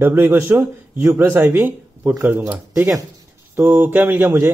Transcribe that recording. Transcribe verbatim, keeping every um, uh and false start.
W equals to U plus I V put कर दूंगा, ठीक है। तो क्या मिल गया मुझे?